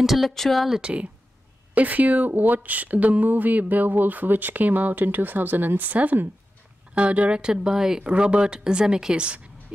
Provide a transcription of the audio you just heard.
Intellectuality. If you watch the movie Beowulf, which came out in 2007, directed by Robert Zemeckis,